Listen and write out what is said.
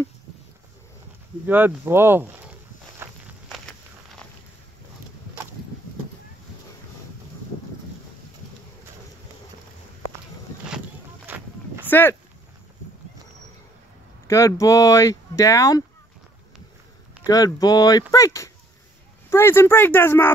Good boy. Sit. Good boy. Down. Good boy. Break. Brazen break, that's my